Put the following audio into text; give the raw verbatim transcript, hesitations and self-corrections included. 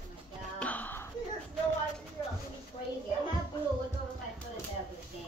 Oh my god. He has no idea. It's gonna be crazy. I'm gonna have Buddha look over my footage after this game.